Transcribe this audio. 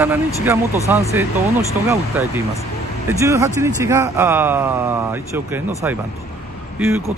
日が元参政党の人が訴えています。で、18日が1億円の裁判ということ。